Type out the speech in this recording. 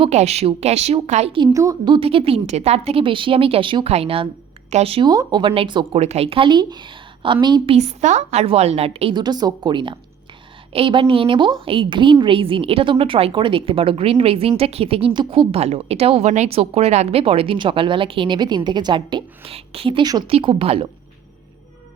Cashew. Cashew খাই কিন্তু 2 থেকে 3টে, তার থেকে বেশি আমি ক্যাশিউ খাই না। Cashew overnight soak করে খাই, খালি আমি পিস্তা আর ওয়ালনাট এই দুটো সোক করি না। এইবার নিয়ে নেব এই গ্রিন রেইজিন, এটা তোমরা ট্রাই করে দেখতে পারো। গ্রিন রেইজিনটা খেতে কিন্তু খুব ভালো। এটা ওভারনাইট সোক করে রাখবে, পরের দিন সকালবেলা খেয়ে নেবে 3 থেকে 4টে, খেতে সত্যি খুব ভালো।